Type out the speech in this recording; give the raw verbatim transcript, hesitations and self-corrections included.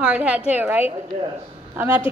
Hard hat too, right? I guess. I'm gonna have to.